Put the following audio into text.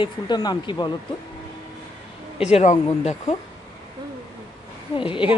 এই ফুলটার নাম কি বলো তো? এই যে রঙ্গন দেখো, এখানে।